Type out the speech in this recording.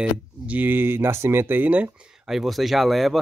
De nascimento aí, né? Aí você já leva.